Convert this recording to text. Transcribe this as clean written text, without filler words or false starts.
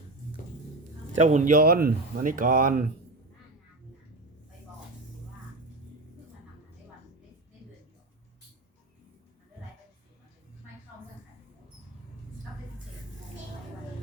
เจ้าหุ่นยนต์มานี่ก่อน